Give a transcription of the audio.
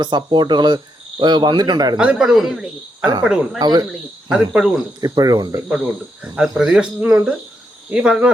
സപ്പോർട്ടുകൾ വന്നിട്ടുണ്ടായിരുന്നു. അതിപ്പോഴും ഉണ്ട്, അതിപ്പോഴും ഉണ്ട്, അതിപ്പോഴും ഉണ്ട്, ഇപ്പോഴും ഉണ്ട്, ഇപ്പോഴും ഉണ്ട്. അത് പ്രതിപക്ഷത്തു നിന്നുണ്ട്, ഈ ഭരണ.